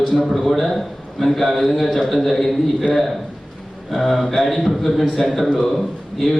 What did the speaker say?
వచ్చినప్పుడు కూడా మనకి ఆ విధంగా చెప్పడం జరిగింది. ఇక్కడ ప్యాడీ ప్రొక్యూర్మెంట్ సెంటర్లో ఏ